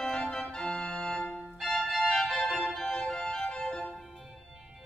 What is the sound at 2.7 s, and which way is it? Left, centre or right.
Organ, centre.